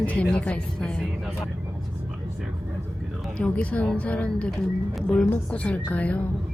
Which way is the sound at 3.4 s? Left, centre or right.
Left.